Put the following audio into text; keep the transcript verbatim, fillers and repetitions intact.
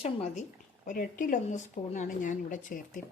മതി. ഒരു എട്ടിലൊന്ന് സ്പൂണാണ് ഞാനിവിടെ ചേർത്തിട്ടുള്ളത്.